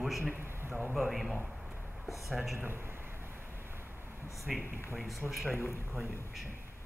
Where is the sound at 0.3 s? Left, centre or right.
Right.